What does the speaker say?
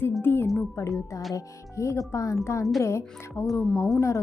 ಸಿದ್ಧಿಯನ್ನು ಪಡೆಯುತ್ತಾರೆ. ಹೇಗಪ್ಪ ಅಂತ ಅಂದರೆ, ಅವರು ಮೌನ.